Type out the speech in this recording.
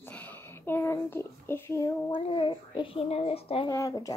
And if you wonder, if you notice that I have a